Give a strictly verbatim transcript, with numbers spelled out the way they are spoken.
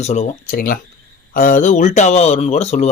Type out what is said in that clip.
சொல்லுவோம், சரிங்களா? அதாவது உல்டாவாக வரும்னு கூட சொல்லுவாங்க.